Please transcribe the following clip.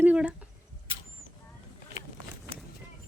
కూడా.